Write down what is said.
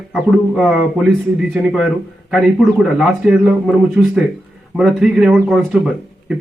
అప్పుడు పోలీస్ ఇది చనిపోయారు. కానీ ఇప్పుడు కూడా లాస్ట్ ఇయర్లో మనము చూస్తే మన 3 గ్రేహౌండ్ కానిస్టేబుల్.